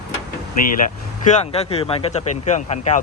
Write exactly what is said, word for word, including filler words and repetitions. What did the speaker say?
นี่แหละ เครื่องก็คือมันก็จะเป็นเครื่องพันเก้า